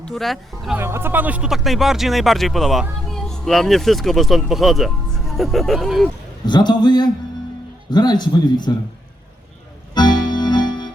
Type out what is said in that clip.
Kulturę. Rozumiem. A co panu się tu tak najbardziej, najbardziej podoba? Dla mnie wszystko, bo stąd pochodzę. Gotowy je? Grajcie, panie Wiktor.